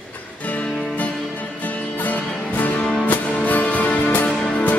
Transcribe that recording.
(no speech)